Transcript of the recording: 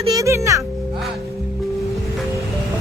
দিয়ে দিন না।